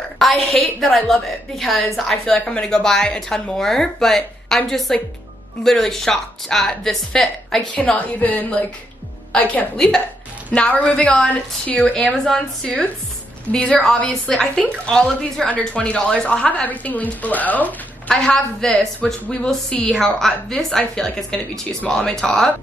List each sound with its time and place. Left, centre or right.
0.2 s a woman's voice: centre
7.8 s a woman's voice: left
9.8 s a woman's voice: centre
15.4 s a woman's voice: left
15.8 s a woman's voice: centre
18.1 s a woman's voice: centre
19.2 s a woman's voice: left
19.9 s a woman's voice: centre